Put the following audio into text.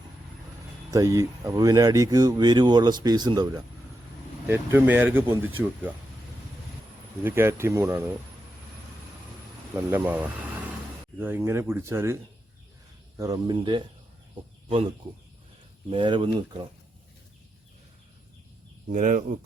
തൈ. അപ്പോൾ പിന്നെ അടിക്ക് വേര് പോകാനുള്ള സ്പേസ് ഉണ്ടാവില്ല. ഏറ്റവും മേലേക്ക് പൊന്തിച്ച് വെക്കുക. ഇത് കാറ്റിമൂണാണ്, നല്ല മാവാ. ഇത് ഇങ്ങനെ പിടിച്ചാൽ റമ്മിന്റെ ഒപ്പം നിൽക്കും, മേലെ വന്ന് നിൽക്കണം. ഇങ്ങനെ.